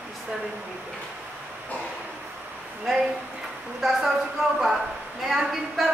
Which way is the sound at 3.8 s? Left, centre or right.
Centre.